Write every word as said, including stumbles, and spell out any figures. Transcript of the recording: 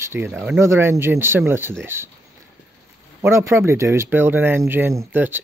You know, another engine similar to this. What I'll probably do is build an engine that